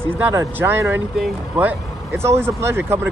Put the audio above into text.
He's not a giant or anything, but it's always a pleasure coming to